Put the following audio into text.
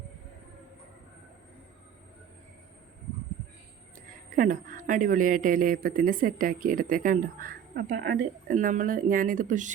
കണ്ടോ, അടിപൊളിയായിട്ട് ഇലയപ്പത്തിന് സെറ്റാക്കി എടുത്തേ കണ്ടോ. അപ്പോൾ അത് ഞാനിതിപ്പോൾ.